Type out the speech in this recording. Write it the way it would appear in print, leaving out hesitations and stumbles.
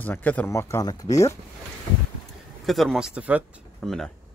كثر ما كان كبير كثر ما استفدت منه.